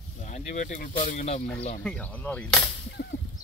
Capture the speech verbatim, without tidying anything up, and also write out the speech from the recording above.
Antibiotic ഉൽപ്പാദിപ്പിക്കുന്ന മുള്ളാണ്. ഒന്നും അറിയില്ല.